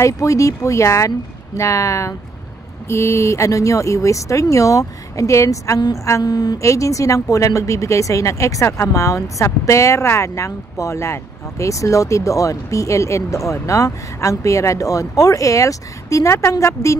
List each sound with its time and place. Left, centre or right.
0.0 s speech: left
6.2 s speech: left
6.6 s speech: left